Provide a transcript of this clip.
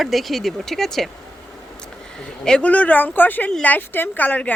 দেখিয়ে দিব, ঠিক আছে? এগুলো রং কষের life time colour.